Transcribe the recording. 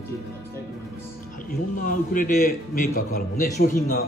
見ていただきたいと思います。はい、いろんなウクレレメーカーからもね、商品が。